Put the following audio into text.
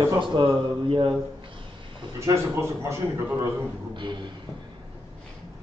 Я просто, Подключайся просто к машине, которая развернута в группе.